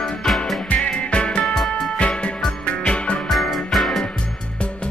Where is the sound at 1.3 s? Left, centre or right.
Centre.